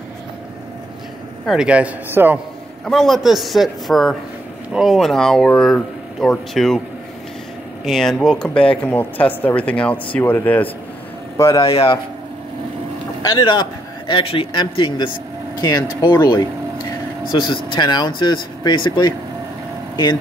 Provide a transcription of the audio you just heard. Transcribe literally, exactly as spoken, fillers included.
Alrighty guys, so I'm gonna let this sit for, oh, an hour or two, and we'll come back and we'll test everything out, see what it is. But I uh, ended up actually emptying this can totally. So this is ten ounces basically.